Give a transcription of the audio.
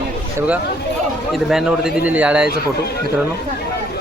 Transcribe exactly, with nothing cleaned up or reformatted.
हे बघा, इथे बॅनरवरती दिलेली आळ्याचा फोटो मित्रांनो.